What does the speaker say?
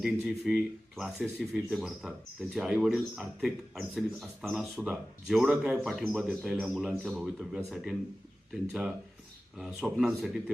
कॅन्टीनची fee, क्लासेसची fee ते भरतात. त्यांचे आई वडील आर्थिक अडचणीत असताना सुद्धा जेवढं काय पाठिंबा देता येईल या मुलांच्या भवितव्यासाठी आणि त्यांच्या स्वप्नांसाठी ते.